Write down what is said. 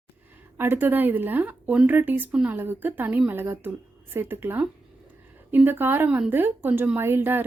அடுத்ததாக இதில் 1.5 டீஸ்பூன் அளவுக்கு தனி மிளகாத்தூள் சேர்த்துக்கலாம். இந்த காரம் வந்து கொஞ்சம் மைல்டாக.